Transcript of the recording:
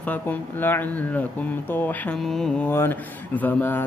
لعلكم ترحمون. فما.